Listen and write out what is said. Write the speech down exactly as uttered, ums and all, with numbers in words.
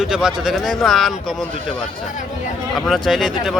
দুইটা বাচ্চা দেখেন, একদম আনকমন দুইটা বাচ্চা। আপনারা চাইলে এই দুইটা।